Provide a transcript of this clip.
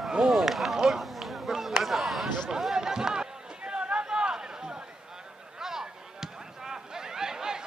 No.